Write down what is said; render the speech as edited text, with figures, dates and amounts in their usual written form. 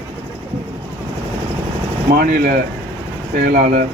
மாநில செயலாளர்.